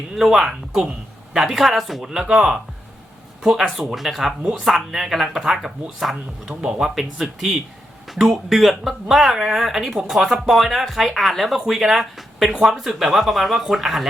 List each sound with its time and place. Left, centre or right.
0.1 s speech: centre
6.4 s speech: centre
6.9 s speech: centre